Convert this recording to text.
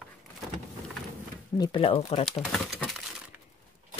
Hindi pala okra to.